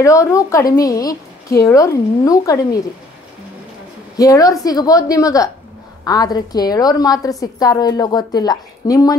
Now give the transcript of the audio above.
ಹೇಳೋರು ಕಡಿಮೆ, ಕೇಳೋರು ಇನ್ನೂ ಕಡಿಮೆ ರೀ. ಹೇಳೋರು ಸಿಗ್ಬೋದು ನಿಮಗೆ, ಆದ್ರೆ ಕೇಳೋರು ಮಾತ್ರ ಸಿಗ್ತಾರೋ ಇಲ್ಲೋ ಗೊತ್ತಿಲ್ಲ. ನಿಮ್ಮ.